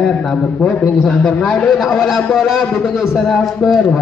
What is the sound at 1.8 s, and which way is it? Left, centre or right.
A man's voice, centre.